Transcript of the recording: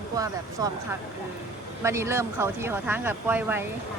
กว่าแบบซ้อมคัก บัดนี้เริ่มเข้าที่เข้าทางก็ปล่อยไว